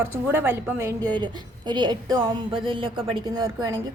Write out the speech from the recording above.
കുറച്ചും കൂടെ വലിപ്പം വേണ്ടി വരും. ഒരു 8-9 പഠിക്കുന്നവർക്ക് വേണമെങ്കിൽ.